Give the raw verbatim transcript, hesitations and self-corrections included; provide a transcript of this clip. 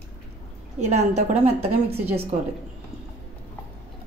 ఇలా అంతా కూడా మెత్తగా మిక్సీ చేసుకోవాలి.